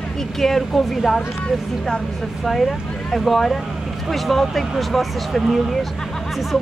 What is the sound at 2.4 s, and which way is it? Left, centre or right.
Speech, centre.